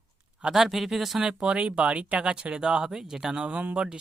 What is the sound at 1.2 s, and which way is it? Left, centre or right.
Speech, centre.